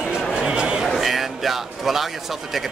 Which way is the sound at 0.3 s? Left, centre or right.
Centre.